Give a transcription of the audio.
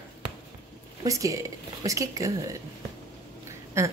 Whisk it. Whisk it good.